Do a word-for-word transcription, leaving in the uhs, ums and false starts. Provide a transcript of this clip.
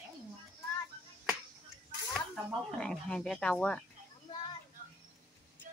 Ăn hai trái trâu á.